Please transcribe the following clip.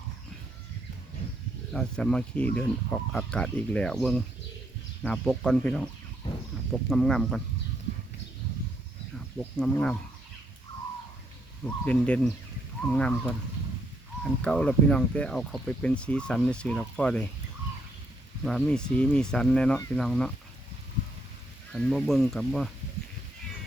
ลาวสามัคคีเดินออกอากาศอีกแล้วเบิ่ง หน้าปกก่อนพี่น้อง หน้าปกงามๆก่อน หน้าปกงามๆรูปเด่นๆงามๆก่อน อันเก่าแล้วพี่น้องแต่เอาเข้าไปเป็นสีสันในสื่อเราพ่อเลย ว่ามีสีมีสันแน่เนาะพี่น้องเนาะ คันบ่เบิ่งกับบ่